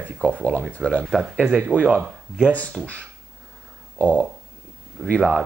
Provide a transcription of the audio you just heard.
Kap valamit velem. Tehát ez egy olyan gesztus a világ.